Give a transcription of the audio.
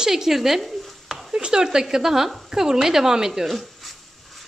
Bu şekilde 3-4 dakika daha kavurmaya devam ediyorum.